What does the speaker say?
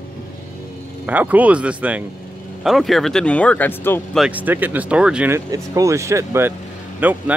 How cool is this thing? I don't care if it didn't work. I'd still like stick it in a storage unit. It's cool as shit, but nope, not.